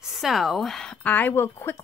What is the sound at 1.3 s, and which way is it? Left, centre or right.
Speech, left.